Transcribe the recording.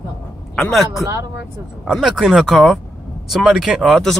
I'm not. A lot of work to do. I'm not cleaning her car. Somebody can't. Oh, I thought.